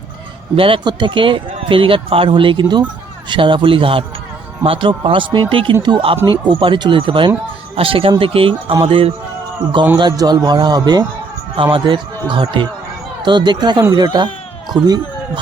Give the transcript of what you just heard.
ব্যারাকপুর থেকে ফেরিঘাট পার হলেই কিন্তু শেওড়াফুলি ঘাট। মাত্র 5 মিনিটেই কিন্তু আপনি ওপারে চলে যেতে পারেন। আর সেখান থেকেই আমাদের গঙ্গার জল ভরা হবে আমাদের ঘটে। তো দেখতে থাকুন ভিডিওটা, খুবই।